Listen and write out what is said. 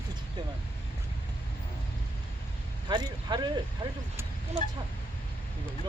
줄 때만. 발을 좀 끊어차. 이거 이런.